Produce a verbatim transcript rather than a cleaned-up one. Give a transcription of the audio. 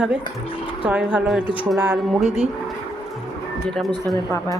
হবে। তো আমি ভালো একটু ছোলা আর মুড়ি দিই, যেটা মুস্কানের পাপা।